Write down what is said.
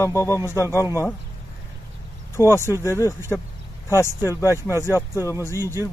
Babamızdan kalma. Tuasır dedik işte pestil, bekmez yaptığımız incir.